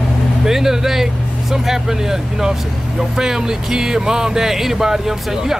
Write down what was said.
But at the end of the day, something happened to, you know what I'm saying, your family, kid, mom, dad, anybody, you know what I'm saying? You got